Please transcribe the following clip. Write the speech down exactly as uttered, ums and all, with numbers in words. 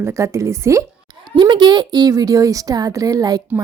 ಮೂಲಕ ತಿಳಿಸಿ. ನಿಮಗೆ ಈ ವಿಡಿಯೋ ಇಷ್ಟ ಆದರೆ ಲೈಕ್ ಮಾಡಿ.